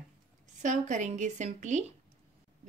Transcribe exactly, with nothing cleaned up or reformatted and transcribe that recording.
सर्व करेंगे सिंपली।